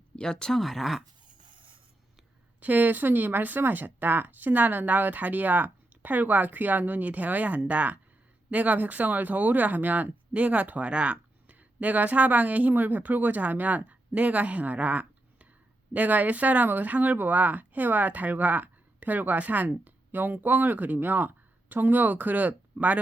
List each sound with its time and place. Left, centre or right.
0.2 s speech: centre
0.6 s speech: centre
2.6 s speech: right